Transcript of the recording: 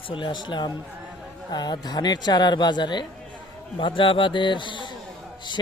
চলে আসলাম ধানের চারার বাজারে, ভাদরাবাদের।